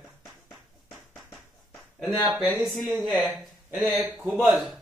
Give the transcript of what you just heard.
અને આ પેનિસિલિન છે એને ખૂબ જ